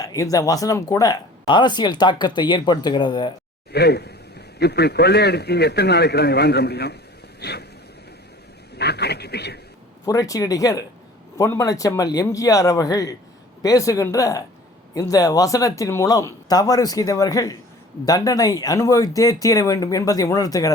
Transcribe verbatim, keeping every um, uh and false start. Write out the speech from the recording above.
இந்த வசனம் கூட அரசியல் தாக்கத்தை ஏற்படுத்துகிறது. ஏய், இப்படி கொள்ளையடிச்சு எத்தனை நாளைக்கு தான் நீ வாழ்ந்துட முடியும்? நான் கடைக்கு பேசு. புரட்சி நடிகர் பொன்மனச்செம்மல் எம்ஜிஆர் அவர்கள் பேசுகின்ற இந்த வசனத்தின் மூலம் தவறு செய்தவர்கள் தண்டனை அனுபவித்தே தீர வேண்டும் என்பதை உணர்த்துகிறது.